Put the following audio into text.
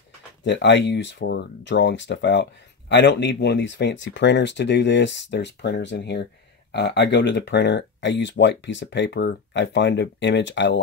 that I use for drawing stuff out. I don't need one of these fancy printers to do this. There's printers in here. I go to the printer. I use white piece of paper. I find an image I